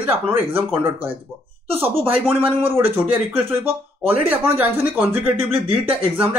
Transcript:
ଆପଣଙ୍କର exam conduct କରାଯିବ। ତ ସବୁ ଭାଇ ଭଉଣୀମାନଙ୍କୁ ମୋର ଗୋଟେ ଛୋଟିଆ ରିକ୍ୱେଷ୍ଟ ରହିବ। ଅଲରେଡି ଆପଣ ଜାଣିଛନ୍ତି, କନଜିକ୍ୟୁଟିଭଲି ଦିଟା ଏକ୍ଜାମରେ।